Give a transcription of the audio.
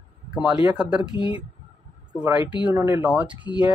कमालिया खद्दर की वैरायटी उन्होंने लॉन्च की है।